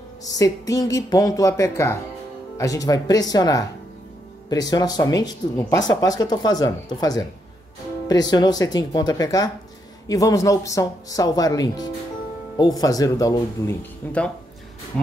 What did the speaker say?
Setting.apk. A gente vai pressionar. Pressiona somente no passo a passo que eu estou fazendo. Pressionou o setting.apk e vamos na opção salvar link ou fazer o download do link. Então,